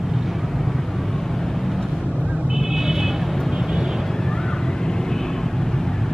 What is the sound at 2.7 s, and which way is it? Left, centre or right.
Vehicle, centre.